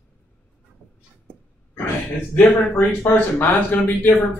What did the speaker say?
It's different for each person. Mine's going to be different.